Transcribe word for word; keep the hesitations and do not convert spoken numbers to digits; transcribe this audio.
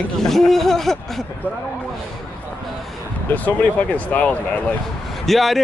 There's so many fucking styles, man. Like, Yeah, I didn't.